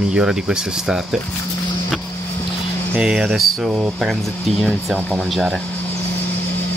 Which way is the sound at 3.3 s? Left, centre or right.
Centre.